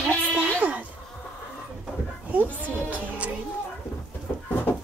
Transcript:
What's that? Hey, sweet Karen.